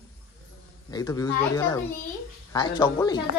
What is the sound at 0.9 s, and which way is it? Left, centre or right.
Speech, centre.